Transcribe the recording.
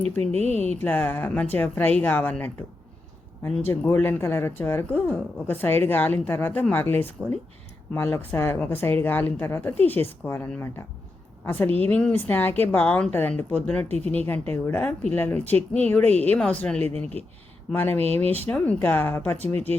పిండి ఇట్లా మంచిగా ఫ్రై కావన్నట్టు మంచిగా గోల్డెన్ కలర్ వచ్చే వరకు ఒక సైడ్ కాలిన తర్వాత మరలేసుకొని మళ్ళీ ఒక సైడ్ కాలిన తర్వాత తీసేసుకోవాలన్నమాట. అసలు ఈవినింగ్ స్నాకే బాగుంటుందండి, పొద్దున టిఫిన్ కంటే కూడా. పిల్లలు చట్నీ కూడా ఏం అవసరం లేదు దీనికి. మనం ఏం వేసినాం ఇంకా పచ్చిమిర్చి.